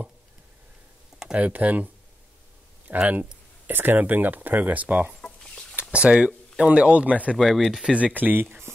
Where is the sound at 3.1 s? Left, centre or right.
Right.